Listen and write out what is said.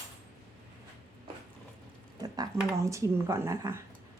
จะตักมาลองชิมก่อนนะคะ